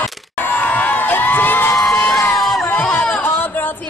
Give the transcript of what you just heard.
It's Team Miss Tina, where I have an all-girl team.